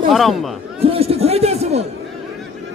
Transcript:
Harommi? Kurashni qoidasi bor.